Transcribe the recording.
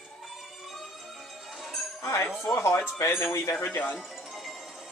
Alright, 4 hearts, better than we've ever done.